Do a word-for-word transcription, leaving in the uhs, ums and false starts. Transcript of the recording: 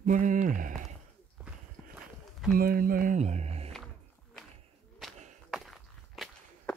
물, 물, 물, 물.